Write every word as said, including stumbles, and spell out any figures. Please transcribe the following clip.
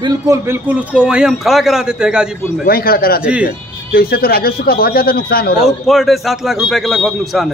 बिल्कुल बिल्कुल, उसको वहीं हम खड़ा करा देते हैं गाजीपुर में, वहीं खड़ा करा देते हैं। तो इससे तो राजस्व का बहुत ज्यादा नुकसान हो रहा है। बहुत, पर डे सात लाख रुपए के लगभग नुकसान है।